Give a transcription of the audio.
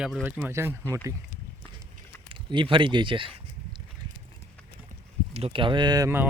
આપણી વચમાં છે ને મોટી, એ ફરી ગઈ છે. જો કે હવે એમાં.